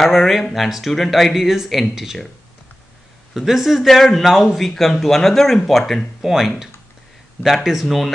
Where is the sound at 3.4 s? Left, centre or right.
Centre.